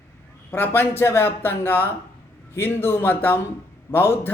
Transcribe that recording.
ప్రపంచవ్యాప్తంగా హిందూ మతం, బౌద్ధ.